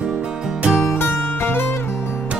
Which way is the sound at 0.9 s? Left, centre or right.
Left.